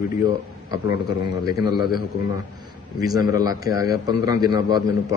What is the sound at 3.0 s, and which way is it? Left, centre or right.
A man's voice, centre.